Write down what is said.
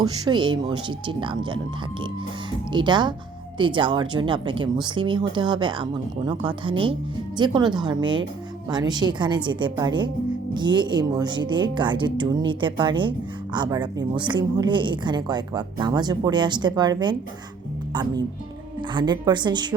অবশ্যই এই মসজিদটির নাম যেন থাকে। এটাতে যাওয়ার জন্য আপনাকে মুসলিমই হতে হবে এমন কোনো কথা নেই। যে কোনো ধর্মের মানুষই এখানে যেতে পারে, গিয়ে এই মসজিদের গাইডেড ট্যুর নিতে পারে। আবার আপনি মুসলিম হলে এখানে কয়েক ওয়াক্ত নামাজও পড়ে আসতে পারবেন। আমি 100% শিওর।